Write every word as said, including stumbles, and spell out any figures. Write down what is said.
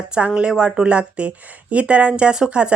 चांगले वाटू लागते. इतरांच्या सुखाचा.